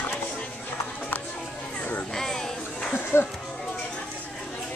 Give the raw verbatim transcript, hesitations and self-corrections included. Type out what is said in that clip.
Hi.